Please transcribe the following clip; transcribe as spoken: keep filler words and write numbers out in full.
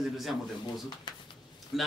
Zindu cia muthemba usu. Na.